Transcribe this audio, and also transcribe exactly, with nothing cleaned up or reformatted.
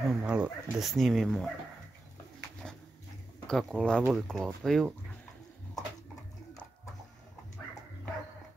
Malo da snimimo kako lavovi klopaju.